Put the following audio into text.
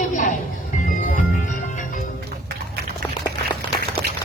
Blij.